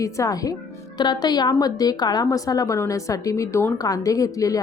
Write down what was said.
आहे. तर आता यामध्ये काळा मसाला बनवण्यासाठी मी 2 कांदे घेतलेले.